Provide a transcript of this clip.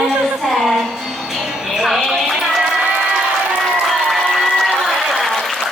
Understand. ขอบคุณค่ะ.